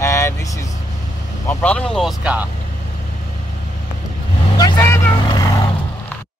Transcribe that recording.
And this is my brother-in-law's car.